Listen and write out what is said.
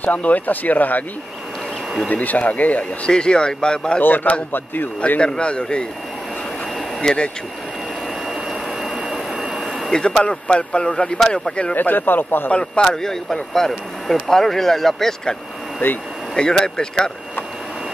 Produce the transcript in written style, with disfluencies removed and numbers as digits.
Usando estas cierras aquí y utilizas aquella y así. Sí, va Todo está compartido. Alternado, sí. Bien hecho. ¿Y esto es para los animales o para qué? Esto es para los pájaros. Para los pájaros, yo digo para los pájaros. Pero los pájaros la pescan. Sí. Ellos saben pescar.